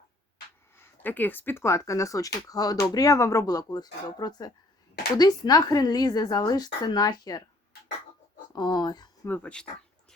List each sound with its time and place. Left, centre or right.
0.8 s speech: left
8.5 s speech: left
9.4 s speech: centre